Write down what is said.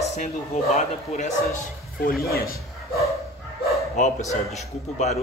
Sendo roubada por essas folhinhas. Ó, pessoal, desculpa o barulho.